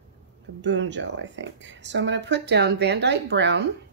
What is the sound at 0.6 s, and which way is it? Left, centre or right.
Speech, right.